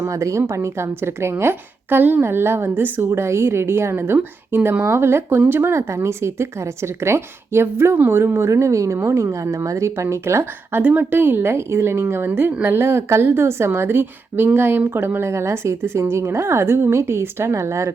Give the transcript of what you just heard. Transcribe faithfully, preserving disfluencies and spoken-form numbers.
மாதிரியும் பண்ணி காமிச்சிருக்கிறேங்க. கல் நல்லா வந்து சூடாகி ரெடியானதும் இந்த மாவில் கொஞ்சமாக நான் தண்ணி சேர்த்து கரைச்சிருக்கிறேன். எவ்வளோ மொறு மொறுன்னு வேணுமோ நீங்கள் அந்த மாதிரி பண்ணிக்கலாம். அது மட்டும் இல்லை, இதில் நீங்கள் வந்து நல்லா கல் தோசை மாதிரி வெங்காயம் குடமிளகாலாம் சேர்த்து செஞ்சிங்கன்னா அதுவுமே டேஸ்ட்டாக நல்லாயிருக்கும்.